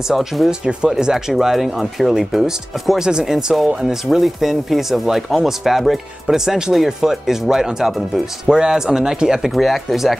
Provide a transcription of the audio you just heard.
Ultraboost, your foot is actually riding on purely Boost. Of course, there's an insole and this really thin piece of like almost fabric, but essentially your foot is right on top of the Boost. Whereas on the Nike Epic React, there's actually